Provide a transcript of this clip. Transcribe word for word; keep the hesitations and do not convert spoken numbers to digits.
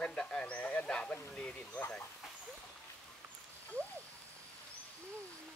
นด้าอะไรแอนดามันลีดินว่าใส่